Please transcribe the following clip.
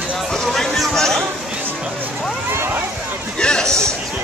Are the reindeer ready? Yes.